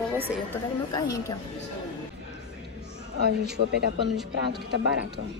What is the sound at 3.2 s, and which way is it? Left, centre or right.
Speech, right.